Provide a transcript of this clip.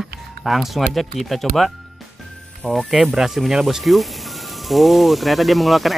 Langsung aja kita coba. Oke, berhasil menyala bosku. Oh, ternyata dia mengeluarkan